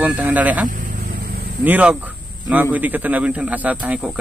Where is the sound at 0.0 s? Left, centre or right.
Right.